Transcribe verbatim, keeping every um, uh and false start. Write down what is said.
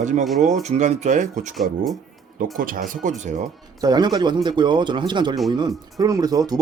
마지막으로 중간 입자의 고춧가루 넣고 잘 섞어주세요. 자, 양념까지 완성됐고요. 저는 한 시간 절인 오이는 흐르는 물에서 두